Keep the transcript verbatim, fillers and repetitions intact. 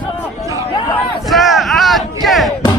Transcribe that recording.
Se-Aceh.